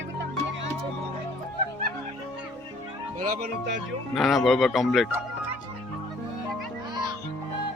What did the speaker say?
બરાબર ઉતારજો. ના ના, બરોબર, કમ્પ્લીટ.